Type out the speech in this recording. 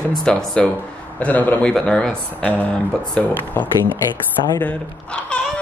And stuff, so I don't know, but I'm a wee bit nervous, but so fucking excited.